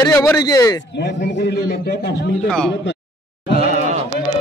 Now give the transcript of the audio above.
দেৰি হ'ব নেকি? মই ফোন কৰিলো মাত্ৰ 5 মিনিটৰ ভিতৰত।